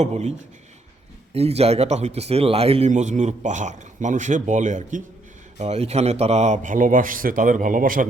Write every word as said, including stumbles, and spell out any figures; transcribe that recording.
বলি, এই জায়গাটা হইতেছে লাইলি মজনুর পাহাড়, মানুষে বলে আর কি। এখানে তারা ভালোবাসছে, তাদের ভালোবাসার।